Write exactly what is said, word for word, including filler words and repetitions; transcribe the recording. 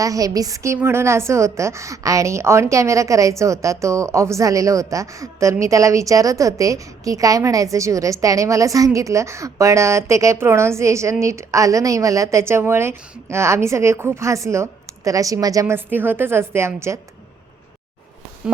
हेबिस्की म्हणून असं होतं आणि ऑन कॅमेरा करायचा होता, तो ऑफ झालेला होता. तर मी त्याला विचारत होते की काय म्हणायचं शिवराज, त्याने मला सांगितलं, पण ते काही प्रोनाऊन्सिएशन नीट आलं नाही मला, त्याच्यामुळे आम्ही सगळे खूप हसलो. तर अशी मजा मस्ती होतच असते आमच्यात.